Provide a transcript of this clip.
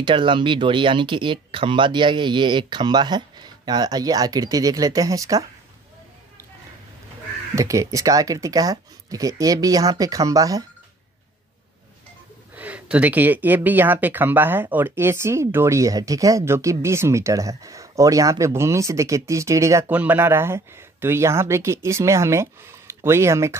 Metre लंबी डोरी यानी कि एक खंबा दिया गया, ये एक खंबा है। आइए आकृति देख लेते हैं इसका। देखिए इसका आकृति क्या है, देखिए ए बी यहाँ पे खंबा है, तो देखिए ए बी यहाँ पे खंबा है और ए सी डोरी है, ठीक है, जो कि 20 मीटर है। और यहाँ पे भूमि से देखिए 30 डिग्री का कोण बना रहा है। तो यहाँ पे देखिए इसमें हमें कोई